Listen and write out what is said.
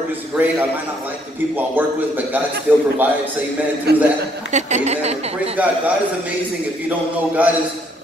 Is great. I might not like the people I work with, but God still provides. Amen. Through that. Amen. But praise God. God is amazing. If you don't know, God is